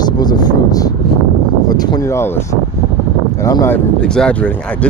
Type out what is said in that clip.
Vegetables and fruits for $20. And I'm not even exaggerating. I did.